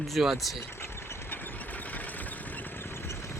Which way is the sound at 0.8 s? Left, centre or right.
Left.